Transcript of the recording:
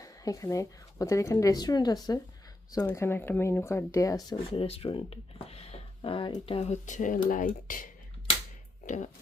এখানে ওদের এখানে রেস্টুরেন্ট আছে, সো এখানে একটা মেনু কার্ড দেওয়া আছে ওদের রেস্টুরেন্টে। আর এটা হচ্ছে লাইট, এটা।